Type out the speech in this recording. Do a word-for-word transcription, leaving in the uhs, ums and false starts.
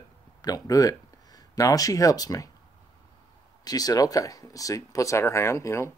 Don't do it. Now she helps me. She said, okay. See, puts out her hand, you know.